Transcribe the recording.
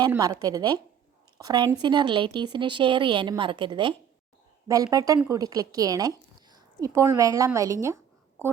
മറക്കരുതേ. ഫ്രണ്ട്സിന് റിലേറ്റീവ്സിന് ഷെയർ ചെയ്യാനും മറക്കരുതേ. ബെൽ ബട്ടൺ കൂടി ക്ലിക്ക് ചെയ്യണേ. ഇപ്പോൾ വെള്ളം വലിഞ്ഞ്.